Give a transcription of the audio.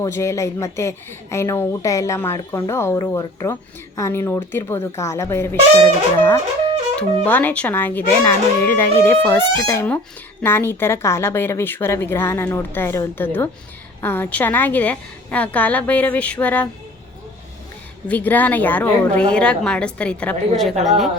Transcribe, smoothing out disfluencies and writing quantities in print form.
ಪೂಜೆ ಎಲ್ಲ ಇದು ಮತ್ತು ಏನೋ ಊಟ ಎಲ್ಲ ಮಾಡಿಕೊಂಡು ಅವರು ಹೊರಟರು. ನೀವು ನೋಡ್ತಿರ್ಬೋದು ಕಾಲಭೈರವೇಶ್ವರ ವಿಗ್ರಹ ತುಂಬಾ ಚೆನ್ನಾಗಿದೆ. ನಾನು ಹೇಳಿದಾಗಿದೆ ಫಸ್ಟ್ ಟೈಮು ನಾನು ಈ ಥರ ಕಾಲಭೈರವೇಶ್ವರ ವಿಗ್ರಹನ ನೋಡ್ತಾ ಇರುವಂಥದ್ದು. ಚೆನ್ನಾಗಿದೆ. ಕಾಲಭೈರವೇಶ್ವರ ವಿಗ್ರಹನ ಯಾರೋ ರೇರಾಗಿ ಮಾಡಿಸ್ತಾರೆ ಈ ಥರ ಪೂಜೆಗಳಲ್ಲಿ.